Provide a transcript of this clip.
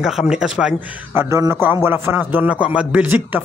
Nga xam ne Espagne doon na ko am wala France doon na ko am ak Belgique.